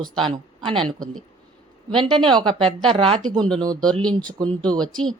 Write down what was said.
చూస్తాను అని అనుకుంది. వెంటనే ఒక పెద్ద రాతి గుండును దొర్లించుకుంటూ వచ్చి.